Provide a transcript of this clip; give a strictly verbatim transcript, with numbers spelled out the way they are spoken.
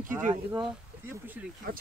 아, 이거? 디에프씨는.